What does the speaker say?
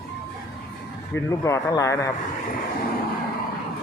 วินรูปหล่อทั้งหลายนะครับ